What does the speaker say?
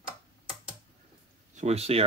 So we see